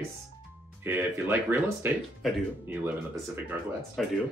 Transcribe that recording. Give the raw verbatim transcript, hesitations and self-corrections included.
If you like real estate, I do. You live in the Pacific Northwest. I do.